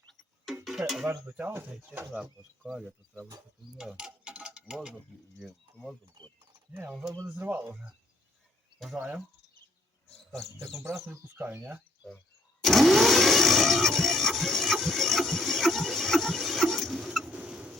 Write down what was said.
Чекай, а верх дотягнутий? Ще по школі, то треба ще тут. Воздух, воздух буде. Ні, воно зараз буде зривало вже. Вважаємо. Так, я компресор відпускаю, ні? Так.